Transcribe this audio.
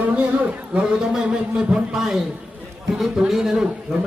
เราเนี่ยลูกเราต้องไม่พ้นป้าย พินิจตรงนี้นะลูกเรา